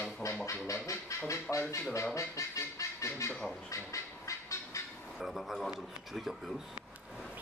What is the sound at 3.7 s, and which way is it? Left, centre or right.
Duck, left.